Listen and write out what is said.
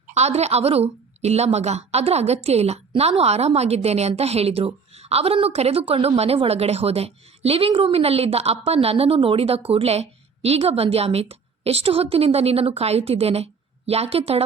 ಆದರೆ ಅವರು, ಇಲ್ಲ ಮಗ, ಅದರ ಅಗತ್ಯ ಇಲ್ಲ, ನಾನು ಆರಾಮಾಗಿದ್ದೇನೆ ಅಂತ ಹೇಳಿದರು. ಅವರನ್ನು ಕರೆದುಕೊಂಡು ಮನೆ ಒಳಗಡೆ ಹೋದೆ. ಲಿವಿಂಗ್ ರೂಮಿನಲ್ಲಿದ್ದ ಅಪ್ಪ ನನ್ನನ್ನು ನೋಡಿದ ಕೂಡಲೇ, ಈಗ ಬಂದ್ಯಾ ಅಮಿತ್? ಎಷ್ಟು ಹೊತ್ತಿನಿಂದ ನಿನ್ನನ್ನು ಕಾಯುತ್ತಿದ್ದೇನೆ, ಯಾಕೆ ತಡ?